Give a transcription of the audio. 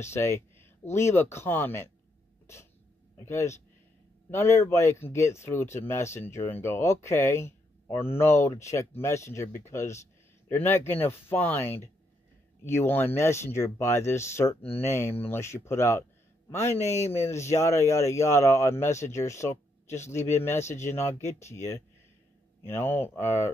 Say, leave a comment, because not everybody can get through to Messenger and go, okay, or no to check Messenger, because they're not going to find you on Messenger by this certain name unless you put out, my name is yada yada yada on Messenger, so just leave me a message and I'll get to you. You know,